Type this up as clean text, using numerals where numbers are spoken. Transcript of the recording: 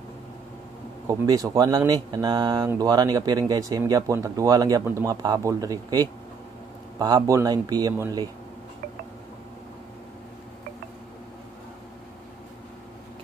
Kombi, so kuan lang ni kanang duha ra ni ka pairing guys, same gyapon, tag duha lang gyapon itong mga pahabol diri, okay? Pahabol 9 PM only.